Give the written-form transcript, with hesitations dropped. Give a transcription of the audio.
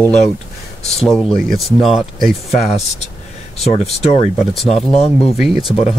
Out slowly. It's not a fast sort of story, but it's not a long movie. It's about